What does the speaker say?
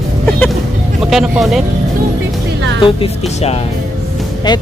Magkano po ulit? 250 lang. 250 siya.